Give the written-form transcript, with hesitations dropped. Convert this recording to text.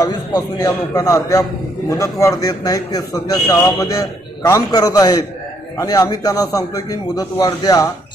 22 पासून या लोकांना अद्याप मुदतवाढ देत नाहीत. ते सध्या शाळामध्ये काम करत आहेत आणि आम्ही त्यांना सांगतो की मुदतवाढ द्या.